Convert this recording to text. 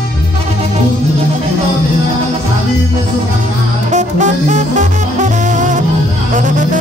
Un al salir de su jacal, le dice a su compañero.